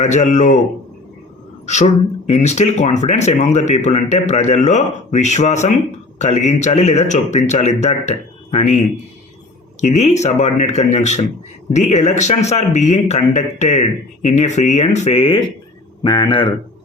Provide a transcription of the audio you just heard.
ప్రజల్లో. Should instil confidence among the people అంటే ప్రజల్లో విశ్వాసం కలిగించాలి లేదా చొప్పించాలి, దట్ అని. ఇది subordinate conjunction. The elections are being conducted in a free and fair manner.